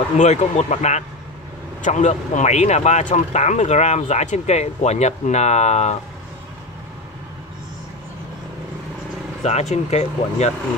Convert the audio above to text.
10 cộng 1 bạc đạn. Trọng lượng của máy là 380 g, giá trên kệ của Nhật là